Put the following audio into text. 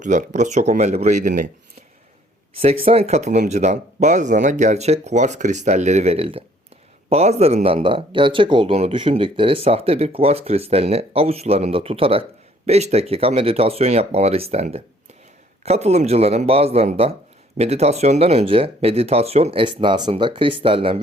Güzel. Burası çok önemli. Burayı dinleyin. 80 katılımcıdan bazılarına gerçek kuvars kristalleri verildi. Bazılarından da gerçek olduğunu düşündükleri sahte bir kuvars kristalini avuçlarında tutarak 5 dakika meditasyon yapmaları istendi. Katılımcıların bazılarında meditasyondan önce, meditasyon esnasında kristalden